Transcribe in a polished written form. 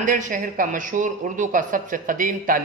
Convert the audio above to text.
नांदेड़ शहर का मशहूर उर्दू का सबसे कदीम।